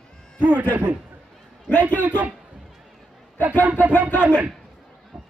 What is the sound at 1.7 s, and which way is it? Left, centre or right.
Speech, left.